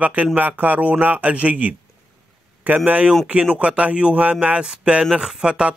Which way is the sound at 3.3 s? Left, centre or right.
Right.